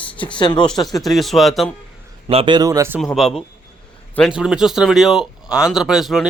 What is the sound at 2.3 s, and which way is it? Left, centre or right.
Speech, right.